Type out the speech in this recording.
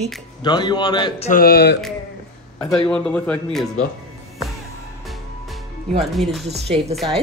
Don't you want it to... I thought you wanted to look like me, Isabel. You want me to just shave the sides?